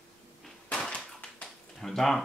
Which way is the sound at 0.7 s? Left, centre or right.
Centre.